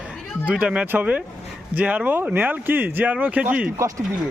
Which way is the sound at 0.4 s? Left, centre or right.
Centre.